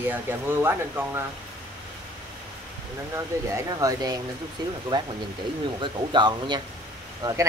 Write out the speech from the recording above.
Trời mưa quá nên con nó cái rễ nó hơi đen nên chút xíu là cô bác mình nhìn kỹ nguyên một cái củ tròn luôn nha. Rồi cái.